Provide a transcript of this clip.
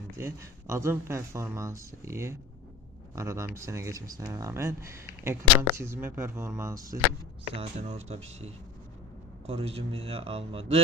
Adım performansı iyi. Aradan bir sene geçmesine rağmen. Ekran çizme performansı zaten orta bir şey. Koruyucu bile almadı.